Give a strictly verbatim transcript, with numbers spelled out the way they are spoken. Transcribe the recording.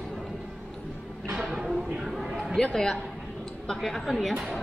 Dia kayak pakai apa nih ya?